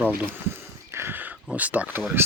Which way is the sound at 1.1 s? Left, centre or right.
Right.